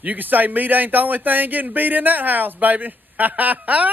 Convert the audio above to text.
You can say meat ain't the only thing getting beat in that house, baby.